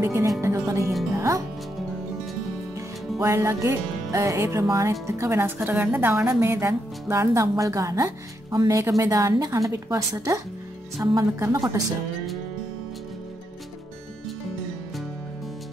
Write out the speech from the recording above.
කෙනෙක්ට ඔතන හින්දා ඔයාලගේ ඒ ප්‍රමාණයත් එක්ක වෙනස් කරගන්න දාන මේ දැන් දාන දම්වල් ගාන. මම මේක මේ දාන්නේ කන පිටුපස්සට සම්බන්ධ කරන කොටස.